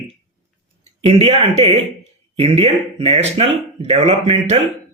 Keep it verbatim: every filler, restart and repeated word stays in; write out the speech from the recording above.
India అంటే Indian national developmental.